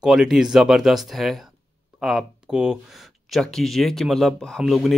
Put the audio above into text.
Quality ज़बरदस्त है। आपको चेक कीजिए कि मतलब हम लोगों ने।